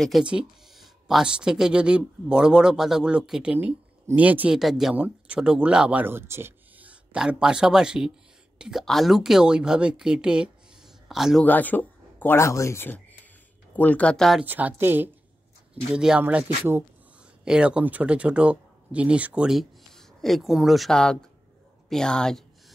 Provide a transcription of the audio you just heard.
রেখেছি। পাশ থেকে যদি বড় বড় পাতাগুলো কেটে নিয়েছি, এটার যেমন ছোটোগুলো আবার হচ্ছে। তার পাশাপাশি ঠিক আলুকে ওইভাবে কেটে আলু গাছও করা হয়েছে। কলকাতার ছাতে যদি আমরা কিছু এরকম ছোট ছোট জিনিস করি, এই কুমড়ো শাক, পেঁয়াজ।